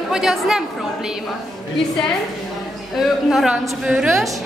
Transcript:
Hogy az nem probléma, hiszen ő narancsbőrös.